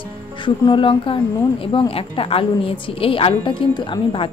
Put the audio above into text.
শুকনো লঙ্কা, নুন এবং একটা আলু নিয়েছি। এই আলুটা কিন্তু আমি ভাত।